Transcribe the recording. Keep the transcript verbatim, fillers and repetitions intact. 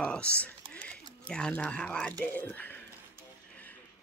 Y'all know how I do.